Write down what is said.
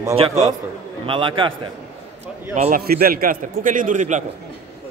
Gjakov? Mallakastër. Malla Fidel Castro. Ku ke lindur ti, plako?